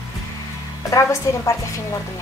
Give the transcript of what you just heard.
O dragoste din partea finilor.